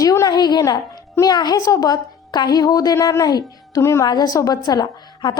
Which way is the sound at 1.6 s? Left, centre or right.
Left.